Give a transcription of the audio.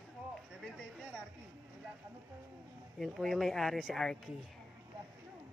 78 yan, Arky. Yun po yung may-ari si Arky.